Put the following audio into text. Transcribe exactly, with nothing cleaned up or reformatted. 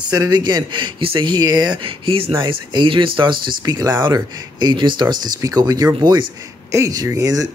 Said it again. You say, yeah, he's nice. Adrian starts to speak louder. Adrian starts to speak over your voice. Adrian.